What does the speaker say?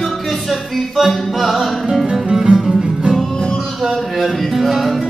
Que se fifa el mar, burda realidad.